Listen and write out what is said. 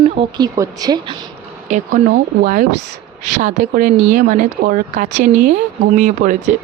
ও কী করছে, এখনও ওয়াইপস সাথে করে নিয়ে, মানে ওর কাছে নিয়ে ঘুমিয়ে পড়েছে।